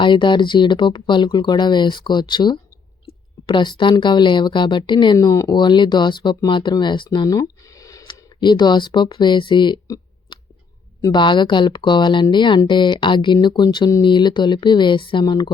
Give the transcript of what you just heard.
5-6 జీడిపప్పు పలుకులు కూడా వేసుకోవచ్చు. ప్రస్తుతానికి అవి లేవు కాబట్టి నేను ఓన్లీ దోసపప్పు మాత్రం వేస్తున్నాను. ఈ దోసపప్పు వేసి బాగా కలుపుకోవాలండి. అంటే ఆ గిన్నె కొంచెం నీళ్ళు తొలిపి వేసామనుకో.